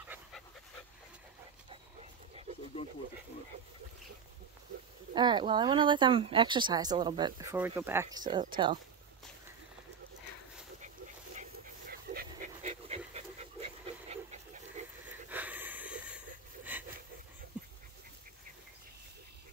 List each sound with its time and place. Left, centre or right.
0.0 s dog: centre
5.1 s speech: centre
11.9 s dog: right
15.2 s snort: centre
16.7 s a sound: centre